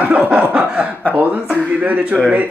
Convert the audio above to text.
Oldunuz çünkü böyle çok